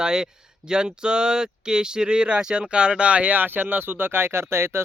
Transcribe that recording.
आहे. ज्यांचं केशरी राशन कार्ड आहे अशांना सुद्धा काय करता येतं?